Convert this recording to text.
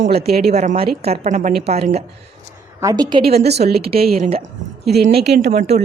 உங்களை தேடி வர மாதிரி கற்பனை பண்ணி பாருங்கள். அடிக்கடி வந்து சொல்லிக்கிட்டே இருங்க. இது இன்றைக்கின்ட்டு மட்டும்.